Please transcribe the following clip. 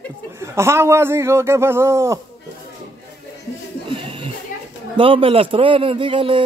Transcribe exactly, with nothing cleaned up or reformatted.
Aguas, hijo, ¿qué pasó? No me las truenen, dígale.